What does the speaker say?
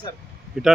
ఇటా.